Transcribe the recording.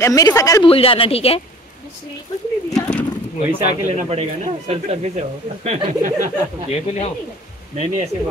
मेरी शकल भूल जाना, ठीक है? वहीं से आके लेना पड़ेगा ना, सेल्फ सर्विस है वो। ये भी ले आओ। नहीं, ऐसे।